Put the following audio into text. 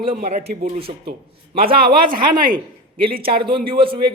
मराठी बोलू शकतो. माझा आवाज हा नाही, गेली 4-2 दिवस.